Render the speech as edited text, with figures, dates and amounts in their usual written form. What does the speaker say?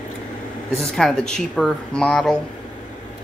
This is kind of the cheaper model.